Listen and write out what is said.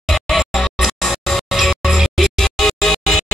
(no speech)